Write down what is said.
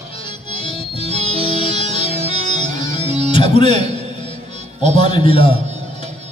ঠাকুরের অপার লীলা।